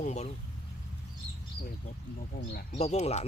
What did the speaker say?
งบ่ลุง โอ้ย บ่วงละ บ่วงละ